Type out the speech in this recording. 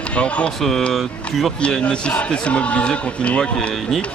On pense toujours qu'il y a une nécessité de se mobiliser contre une loi qui est inique.